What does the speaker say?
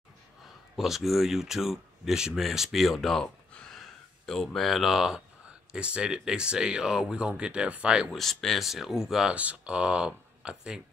What's good, YouTube? This your man Speldawg. Yo, man, they say we gonna get that fight with Spence and Ugas. I think.